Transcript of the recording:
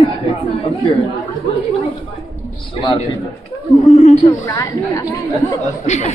I'm sure. A lot of people. That's the